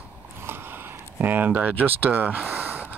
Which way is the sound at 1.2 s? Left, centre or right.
Right.